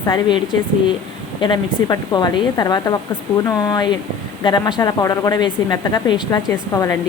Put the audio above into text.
ఒకసారి వేడి చేసి ఇలా మిక్సీ పట్టుకోవాలి. తర్వాత ఒక్క స్పూను గరం మసాలా పౌడర్ కూడా వేసి మెత్తగా పేస్ట్లా చేసుకోవాలండి.